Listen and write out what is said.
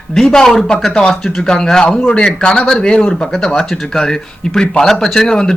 தீபா ஒரு பக்கத்தை வாசிச்சுட்டு இருக்காங்க, அவங்களுடைய கணவர் வேறு ஒரு பக்கத்தை வாசிச்சுட்டு இருக்காரு. இப்படி பல பிரச்சனைகள் வந்துட்டு.